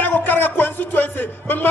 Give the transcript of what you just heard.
Kariga constituency bi.